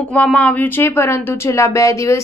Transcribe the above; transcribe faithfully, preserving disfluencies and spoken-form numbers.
મૂકવામાં આવ્યું છે, પરંતુ છેલ્લા બે દિવસ